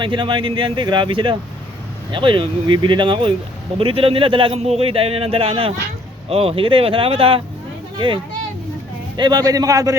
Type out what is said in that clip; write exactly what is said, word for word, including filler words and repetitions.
Hindi sila maintindihan, te. Grabe sila. Eh, ako, eh, bibili lang ako. Paborito lang nila, dalagang bukid. Ayaw nila ng dalana. Oh, sige te, salamat ha. Okay. Te, ba pwede maka-Alvarez?